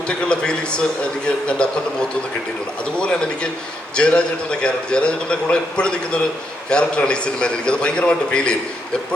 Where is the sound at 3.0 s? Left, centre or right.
Centre.